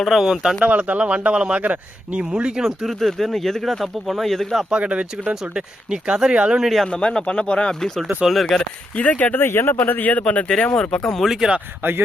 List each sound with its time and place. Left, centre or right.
0.0 s speech: centre
0.8 s speech: right
2.6 s speech: centre
3.1 s speech: centre
4.7 s speech: right
5.3 s speech: centre
6.6 s speech: centre
6.8 s speech: left
7.8 s speech: centre
9.0 s speech: left
9.3 s speech: left
10.1 s speech: left
10.8 s speech: centre
11.8 s speech: right